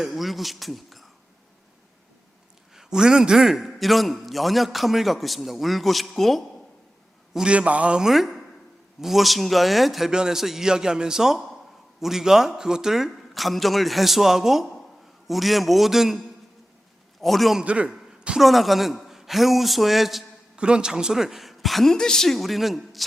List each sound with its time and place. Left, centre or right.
0.0 s a man's voice: centre
2.7 s a man's voice: centre
7.3 s a man's voice: centre
8.0 s a man's voice: centre
17.6 s a man's voice: centre
18.3 s a man's voice: centre
20.6 s a man's voice: centre